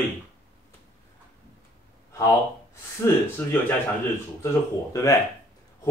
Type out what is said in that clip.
以，好，巳是不是又加强日主？这是火，对不对？